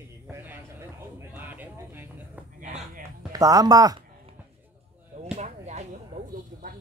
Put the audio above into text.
8-3.